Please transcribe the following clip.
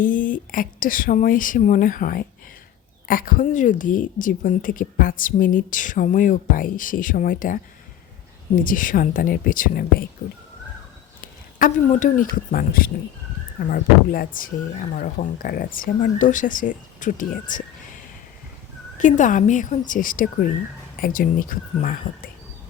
এই একটা সময় এসে মনে হয় এখন যদি জীবন থেকে 5 মিনিট সময়ও পাই, সেই সময়টা নিজের সন্তানের পেছনে ব্যয় করি। আমি মোটেও নিখুঁত মানুষ নই, আমার ভুল আছে, আমার অহংকার আছে, আমার দোষ আছে, ত্রুটি আছে, কিন্তু আমি এখন চেষ্টা করি একজন নিখুঁত মা হতে।